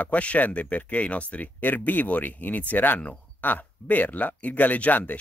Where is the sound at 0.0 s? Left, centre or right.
Left.